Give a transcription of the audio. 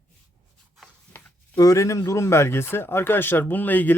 Öğrenim durum belgesi. Arkadaşlar, bununla ilgili